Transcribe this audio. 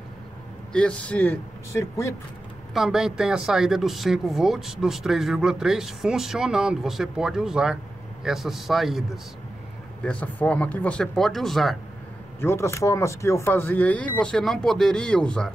Esse circuito também tem a saída dos 5 volts, dos 3,3 funcionando. Você pode usar essas saídas. Dessa forma aqui você pode usar. De outras formas que eu fazia aí, você não poderia usar.